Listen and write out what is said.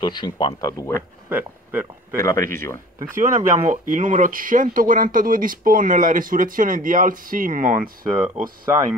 152. Però, per la precisione. Attenzione, abbiamo il numero 142 di Spawn, la resurrezione di Al Simmons, o Simons.